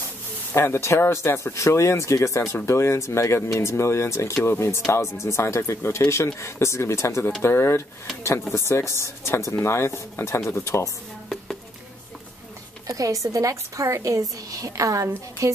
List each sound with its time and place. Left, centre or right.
0.5 s speech: left
12.8 s a woman's voice: right